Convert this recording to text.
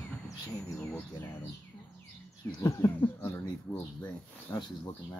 She ain't even looking at him. She's looking underneath Will's bed. Now she's looking that.